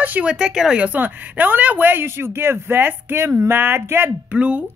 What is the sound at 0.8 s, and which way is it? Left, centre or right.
Speech, right.